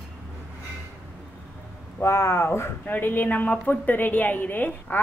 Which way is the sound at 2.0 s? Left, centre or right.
Left.